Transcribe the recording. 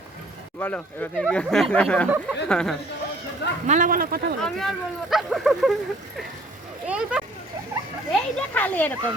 বলো এবার তুমি কি? মালা বলো, কথা বলো। আমি আর বলবো না। এই যে খালি এরকম।